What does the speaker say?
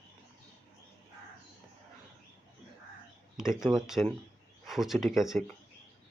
দেখতে পাচ্ছেন fusidic acid.